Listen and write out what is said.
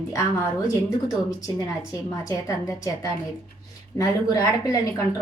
ఆమె ఆ రోజు ఎందుకు తోమిచ్చింది మా చేత అందరి చేత అనేది. నలుగురు ఆడపిల్లల్ని కంట్రోల్.